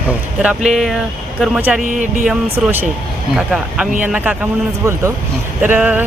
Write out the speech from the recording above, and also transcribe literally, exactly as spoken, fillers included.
तर आपले अ, कर्मचारी डी एम सुरोशे काका, आम्ही यांना काका म्हणूनच बोलतो. तर अ,